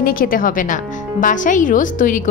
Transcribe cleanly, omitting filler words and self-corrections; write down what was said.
কিনে খেতে হবে না, বাসায় রোজ তৈরি।